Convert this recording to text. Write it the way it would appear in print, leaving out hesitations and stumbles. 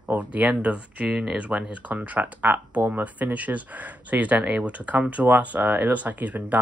Or the end of June is when his contract at Bournemouth finishes, so he's then able to come to us. It looks like he's been done.